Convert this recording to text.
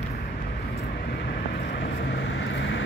(no speech)